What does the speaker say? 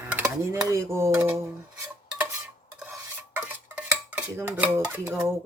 많이 내리고 지금도 비가 오고.